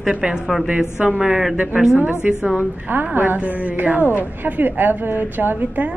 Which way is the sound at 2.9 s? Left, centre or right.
Right.